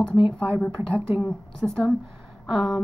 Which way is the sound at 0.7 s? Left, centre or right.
Right.